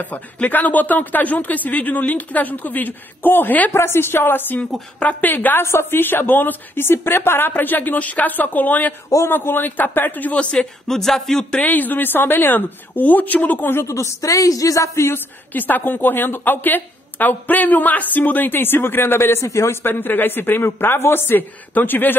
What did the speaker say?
Clicar no botão que tá junto com esse vídeo, no link que tá junto com o vídeo, correr para assistir a aula 5, para pegar a sua ficha bônus e se preparar para diagnosticar sua colônia ou uma colônia que tá perto de você no desafio 3 do Missão Abelhando. O último do conjunto dos 3 desafios que está concorrendo ao quê? Ao prêmio máximo do Intensivo Criando Abelha Sem Ferrão. Espero entregar esse prêmio pra você. Então te vejo.